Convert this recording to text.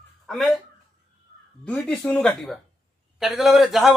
ଆମେ ଦୁଇଟି ଶୂନ କାଟିବା। କାଟିଦେଲା ପରେ ଯାହା।